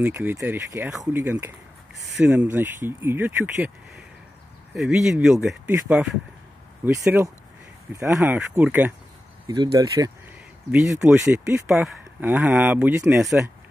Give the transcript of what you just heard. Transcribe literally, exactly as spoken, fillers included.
Ныкивает орешки. Ах, хулиганка. С сыном, значит, идет чукча. Видит белка. Пиф-паф. Выстрел. Говорит, ага, шкурка. Идут дальше. Видит лоси. Пиф-паф. Ага, будет мясо.